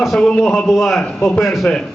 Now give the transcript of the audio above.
Наша вимога була, по-перше,